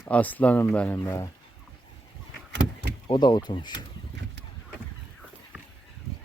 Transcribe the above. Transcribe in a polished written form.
Aslanım benim be. O da oturmuş.